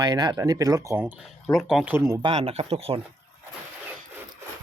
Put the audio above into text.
นะฮะอันนี้เป็นรถของรถกองทุนหมู่บ้านนะครับ ทุกคน